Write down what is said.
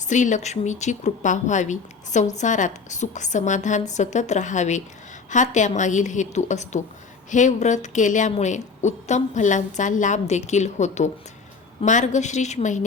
श्रीलक्ष्मीची कृपा व्हावी, संसारात सुख समाधान सतत राहावे हा त्यामागील हेतू असतो. हे व्रत केल्यामुळे उत्तम फलांचा लाभ देखील होतो. मार्गशीर्ष महिन्यात.